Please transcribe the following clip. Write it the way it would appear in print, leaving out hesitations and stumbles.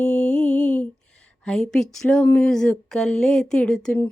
High పిచ్లో music కల్లే తిడుతుంటే.